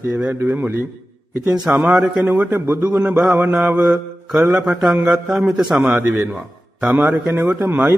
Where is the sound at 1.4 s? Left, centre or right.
Centre.